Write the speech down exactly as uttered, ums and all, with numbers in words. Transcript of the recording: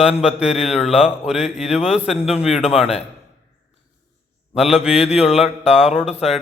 ബത്തേരിയിലുള്ള ഒരു ഇരുപത് സെന്റും വീടുമാണ്. നല്ല വീതിയുള്ള ടാർ റോഡ് side.